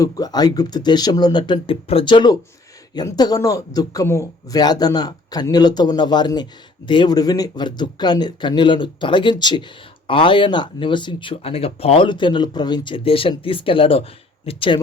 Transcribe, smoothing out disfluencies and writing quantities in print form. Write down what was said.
ఐగుప్తు దేశంలో ఉన్నటువంటి ప్రజలు ఎంతగానో దుఃఖము, వేదన, కన్నీళ్ళతో ఉన్న వారిని దేవుడు విని వారి దుఃఖాన్ని, కన్నీళ్లను తొలగించి ఆయన నివసించు అనగా పాలు తేనెలు ప్రవహించే దేశాన్ని తీసుకెళ్లాడో నిశ్చయం.